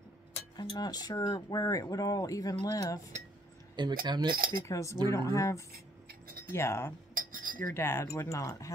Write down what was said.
I'm not sure where it would all even live. In the cabinet? Because we don't have... Yeah, your dad would not